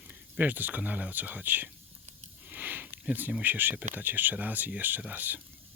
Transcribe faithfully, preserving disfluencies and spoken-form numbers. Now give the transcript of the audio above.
Wiesz doskonale, o co chodzi. Więc nie musisz się pytać jeszcze raz i jeszcze raz.